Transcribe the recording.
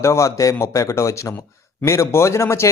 10వ అధ్యాయం 31వ వచనము. మీరు భోజనము.